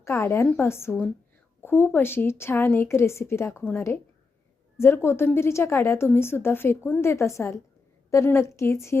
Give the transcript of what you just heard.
काड्यांपासून खूप अशी छान एक रेसिपी दाखवणार आहे. जर कोथिंबिरीच्या काड्या तुम्हीसुद्धा फेकून देत असाल तर नक्कीच ही